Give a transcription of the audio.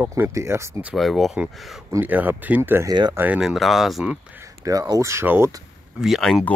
Trocknet die ersten 2 Wochen und ihr habt hinterher einen Rasen, der ausschaut wie ein